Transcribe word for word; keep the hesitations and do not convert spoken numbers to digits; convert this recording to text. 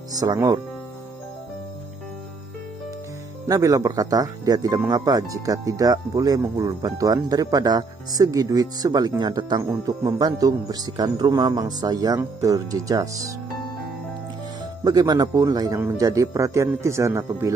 Selangor. Nabila berkata dia tidak mengapa jika tidak boleh menghulur bantuan daripada segi duit, sebaliknya datang untuk membantu membersihkan rumah mangsa yang terjejas. Bagaimanapun, lain yang menjadi perhatian netizen apabila